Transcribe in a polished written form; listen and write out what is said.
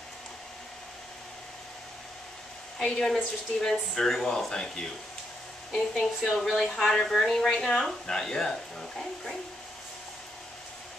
How you doing, Mr. Stevens? Very well, thank you. Anything feel really hot or burning right now? Not yet. Okay, great.